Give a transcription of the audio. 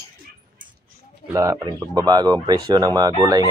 Wala pa rin pagbabago ang presyo ng mga gulay.